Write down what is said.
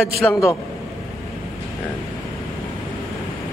Lang to. Ayan.